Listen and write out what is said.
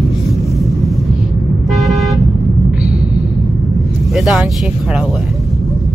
वेदांशी खड़ा हुआ है।